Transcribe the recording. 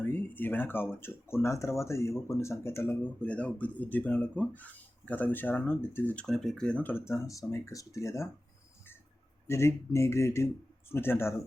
అవి ఏవైనా కావచ్చు. కొన్నాళ్ల తర్వాత ఏవో కొన్ని సంకేతాలకు లేదా ఉద్దీపనలకు గత విషయాలను గుర్తుకు తెచ్చుకునే ప్రక్రియను త్వరిత సామయిక స్మృతి లేదా రిట్రోగ్రెసివ్ స్మృతి అంటారు.